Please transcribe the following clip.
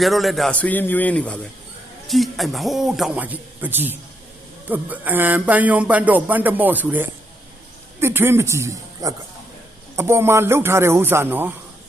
ကယ်တော့လဲဒါဆွေရင်မျိုးရင်းနေပါပဲ။ကြည့်အဲ့မှာဟိုးတောင်မှာကြည့်ပကြီး အဲပန်းယွန်ပန်းတော့ပန်းတမော့ဆိုတဲ့တစ်ထွင်းပကြီးအပေါ်မှာလှုပ်ထားတဲ့ဥစ္စာနော်။